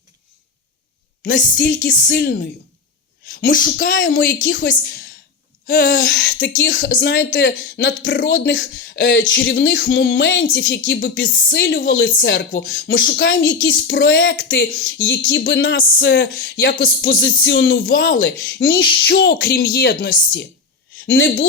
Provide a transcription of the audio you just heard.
Настільки сильною. Ми шукаємо якихось таких, знаєте, надприродних чарівних моментів, які би підсилювали церкву. Ми шукаємо якісь проекти, які би нас якось позиціонували. Ніщо, крім єдності, не буде.